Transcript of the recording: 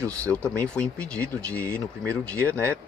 Eu também fui impedido de ir no primeiro dia, né?